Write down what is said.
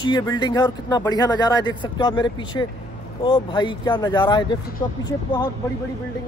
ये बिल्डिंग है और कितना बढ़िया नज़ारा है, देख सकते हो आप मेरे पीछे। ओ भाई क्या नज़ारा है, देख सकते हो आप पीछे बहुत बड़ी बड़ी बिल्डिंग।